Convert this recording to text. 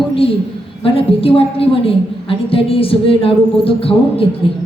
मला भीती वाटली म्हणे, आणि त्यांनी सगळे लाडू मोदक खाऊन घेतले.